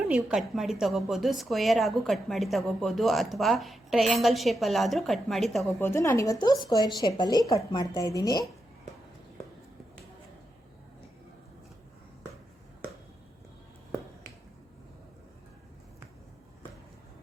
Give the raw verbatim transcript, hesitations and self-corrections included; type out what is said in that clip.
ನೀವು ಕಟ್ ಮಾಡಿ ತೊಗೋಬೋದು, ಸ್ಕ್ವೇರ್ ಆಗು ಕಟ್ ಮಾಡಿ ತೊಗೋಬೋದು, ಅಥವಾ ಟ್ರಯಾಂಗಲ್ ಶೇಪಲ್ಲಾದರೂ ಕಟ್ ಮಾಡಿ ತೊಗೋಬೋದು. ನಾನಿವತ್ತು ಸ್ಕ್ವೇರ್ ಶೇಪಲ್ಲಿ ಕಟ್ ಮಾಡ್ತಾಯಿದ್ದೀನಿ.